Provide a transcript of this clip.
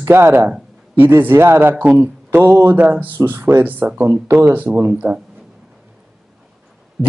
Buscara y deseara con toda su fuerza, con toda su voluntad.